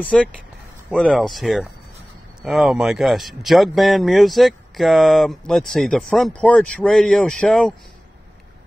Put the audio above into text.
What else here? Oh my gosh. Jug Band Music. Let's see. The Front Porch Radio Show.